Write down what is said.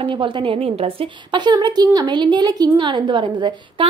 പറഞ്ഞ പോലെ തന്നെയായിരുന്നു ഇൻട്രസ്റ്റ്. പക്ഷെ നമ്മുടെ കിങ്, മെലിൻഡയിലെ കിങ് ആണ് എന്ത് പറയുന്നത്, താൻ